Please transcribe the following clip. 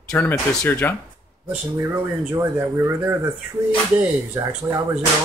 Tournament this year, John? Listen, we really enjoyed that. We were there the 3 days, actually. I was there.